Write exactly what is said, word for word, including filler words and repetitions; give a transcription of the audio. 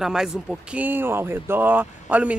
Mais um pouquinho ao redor. Olha o menino.